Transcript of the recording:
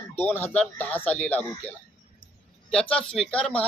2010 साली लागू केला. त्याचा स्वीकार.